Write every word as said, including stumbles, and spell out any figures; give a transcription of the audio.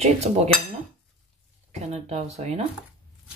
ፅቡቅ ጌርና ከነዳውሶ ኢና።